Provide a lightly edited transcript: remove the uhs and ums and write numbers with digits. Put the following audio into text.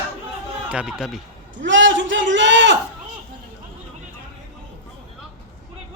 까비 까비. 불러 종찬 불러.